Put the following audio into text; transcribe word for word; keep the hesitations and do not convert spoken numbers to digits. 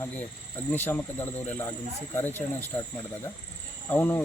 ಹಾಗೆ ಅಗ್ನಿಶಾಮಕ ದಳದವರೆಲ್ಲ ಆಗಮಿಸಿ ಕಾರ್ಯಾಚರಣೆ ಸ್ಟಾರ್ಟ್ ಮಾಡಿದಾಗ ಅವನು.